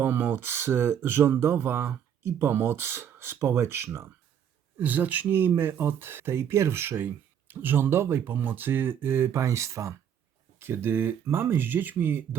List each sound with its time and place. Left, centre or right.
0.0 s speech: right
4.8 s speech: right
10.6 s speech: right